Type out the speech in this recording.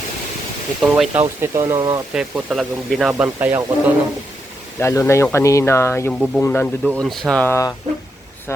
Itong White House nito, no, mga katepo, talagang binabantayan ko to, no. Lalo na yung kanina, yung bubong nando doon sa